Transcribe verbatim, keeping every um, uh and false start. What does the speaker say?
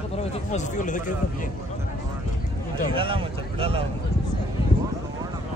ಬಿಡಲ್ಲ.